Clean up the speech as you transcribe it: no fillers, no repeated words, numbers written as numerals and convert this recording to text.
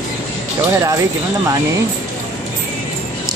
Go ahead, Abby. Give him the money.